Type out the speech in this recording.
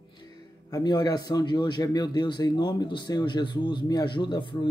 A minha oração de hoje é: meu Deus, em nome do Senhor Jesus, me ajuda a fluir.